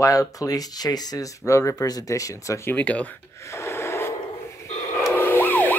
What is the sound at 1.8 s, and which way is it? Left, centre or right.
Speech, left.